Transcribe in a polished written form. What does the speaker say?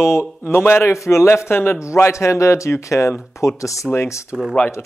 So no matter if you're left-handed, right-handed, you can put the slings to the right or